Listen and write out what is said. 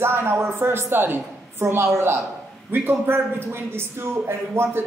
Our first study from our lab. We compared between these two and we wanted